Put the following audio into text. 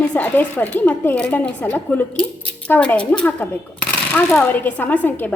ಅದೇ ಸ್ಪರ್ಧಿ ಮತ್ತೆ ಎರಡನೇ ಸಲ ಕುಲುಕಿ ಕವಡೆಯನ್ನು ಹಾಕಬೇಕು. ಆಗ ಅವರಿಗೆ ಸಮ ಸಂಖ್ಯೆ.